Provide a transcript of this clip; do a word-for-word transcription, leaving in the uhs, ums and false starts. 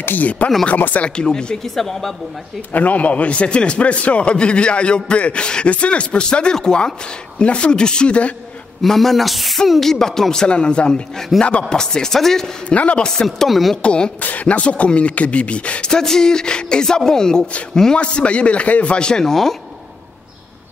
Ye mpa na makambo asalaki lobi. Epekisa bango baboma te. Ah non, bon, c'est une expression, Bibi ayo pe. C'est une expression. C'est-à-dire quoi? En Afrique du Sud, mama nasungi bato na mosala na Nzambe na bapasteur, c'est-à-dire na na basymptôme moko nazocommuniquer, bibi, c'est-à-dire eza bongo mwasi bayebelaka ye vagin, non?